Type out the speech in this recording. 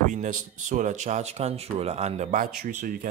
Between the solar charge controller and the battery, so you can